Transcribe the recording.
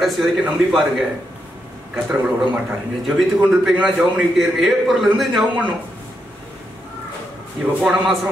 கடைசி வரைக்கும் நம்பி பாருங்க, கர்த்தர் உங்களை விட மாட்டார். நீங்க ஜெபித்து கொண்டிருப்பீங்களா? ஜெபம் பண்ணிக்கிட்டே இருங்க. ஏப்ரல்ல இருந்து ஜெபம் பண்ணும். இப்ப போன மாசம்.